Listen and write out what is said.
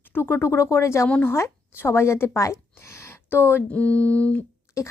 টুকরো টুকরো করে যেমন হয় সবাই যাতে পায়। তো।